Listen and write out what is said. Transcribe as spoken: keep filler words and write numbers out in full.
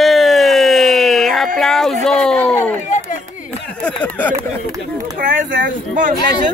Hey, aplauso. Bon, les jeunes.